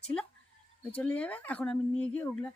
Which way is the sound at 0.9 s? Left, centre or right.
Centre.